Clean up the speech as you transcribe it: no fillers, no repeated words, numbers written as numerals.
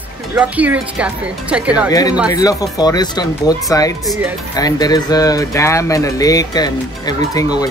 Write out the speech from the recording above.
Rocky Ridge Cafe. Check it out. We are in the middle of a forest on both sides. Yes. And there is a dam and a lake and everything over